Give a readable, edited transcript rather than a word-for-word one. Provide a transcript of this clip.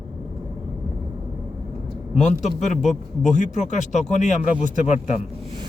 মন্তব্যের বহিঃপ্রকাশ তখনই আমরা বুঝতে পারতাম।